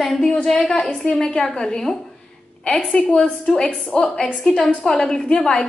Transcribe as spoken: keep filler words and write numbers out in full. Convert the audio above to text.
Lengthy हो जाएगा, इसलिए मैं क्या कर रही हूँ, x equals to x और x की टर्म्स को अलग लिख दिया, y।